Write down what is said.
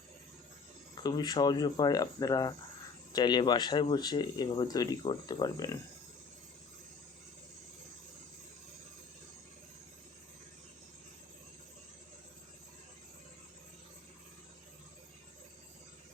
খুবই সহজ উপায়, আপনারা চাইলে বাসায় বসে এভাবে তৈরি করতে পারবেন।